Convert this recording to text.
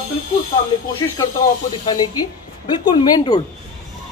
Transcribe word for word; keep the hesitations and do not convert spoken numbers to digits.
बिल्कुल सामने, कोशिश करता हूँ आपको दिखाने की, बिल्कुल मेन रोड।